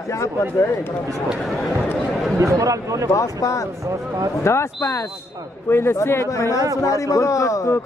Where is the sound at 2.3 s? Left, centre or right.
Right.